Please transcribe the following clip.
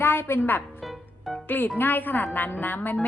ได้เป็นแบบ กรีดง่ายขนาดนั้นนะมันไม่